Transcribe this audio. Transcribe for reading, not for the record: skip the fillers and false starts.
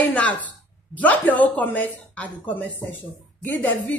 Out. Drop your own comment at the comment section. Give the video.